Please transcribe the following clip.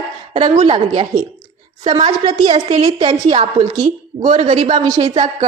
रंगू लागली आहे. समाजप्रती असलेली त्यांची आपुलकी, गोरगरिबांविषयीचा.